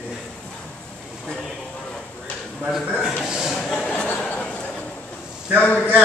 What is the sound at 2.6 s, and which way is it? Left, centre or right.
Speech, centre.